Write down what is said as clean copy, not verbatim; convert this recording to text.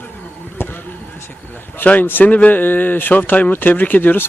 Teşekkürler. Şahin, seni ve Showtime'ı tebrik ediyoruz.